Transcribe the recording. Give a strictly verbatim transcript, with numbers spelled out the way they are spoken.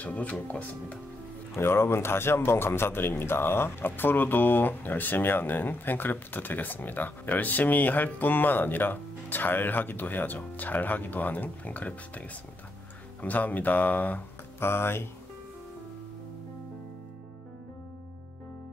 좋을 것 같습니다. 여러분 다시 한번 감사드립니다. 앞으로도 열심히 하는 펜크래프트 되겠습니다. 열심히 할 뿐만 아니라 잘 하기도 해야죠. 잘 하기도 하는 펜크래프트 되겠습니다. 감사합니다. 바이.